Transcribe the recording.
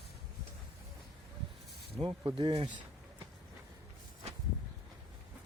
Ну, подивимось.